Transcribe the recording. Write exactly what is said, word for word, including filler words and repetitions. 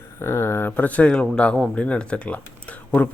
பிரச்சனைகள் உண்டாகும் அப்படின்னு எடுத்துக்கலாம். ஒரு.